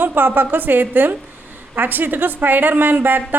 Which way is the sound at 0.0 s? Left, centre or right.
Right.